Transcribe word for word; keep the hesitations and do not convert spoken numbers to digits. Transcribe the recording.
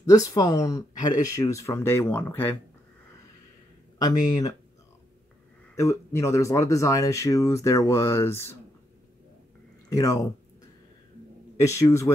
This phone had issues from day one, okay? I mean, it, you know, there's a lot of design issues. There was, you know, issues with